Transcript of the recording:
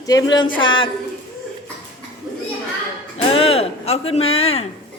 เจมส์เรืองศักดิ์ เออ เอาขึ้นมา